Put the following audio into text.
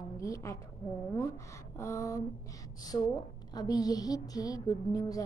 At home. सो अभी यही थी गुड न्यूज़।